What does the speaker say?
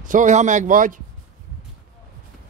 Szólj, ha megvagy!